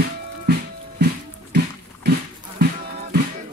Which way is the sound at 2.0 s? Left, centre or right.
Right.